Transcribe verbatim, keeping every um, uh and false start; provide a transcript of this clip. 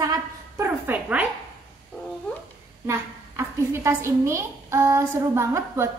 Sangat perfect, right? Mm-hmm. Nah, aktivitas ini uh, seru banget buat.